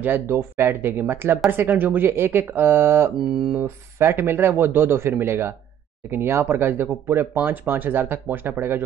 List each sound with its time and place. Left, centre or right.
0.0 s speech: right
3.3 s speech: centre
3.6 s speech: right